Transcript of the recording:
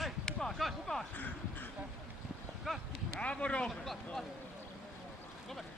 Łukasz, Łukasz! Brawo, Robert!